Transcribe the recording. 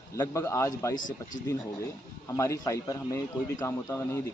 लगभग आज 22 से 25 दिन हो गए, हमारी फाइल पर हमें कोई भी काम होता हुआ नहीं दिख।